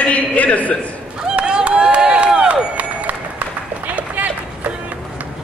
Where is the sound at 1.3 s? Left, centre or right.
Right.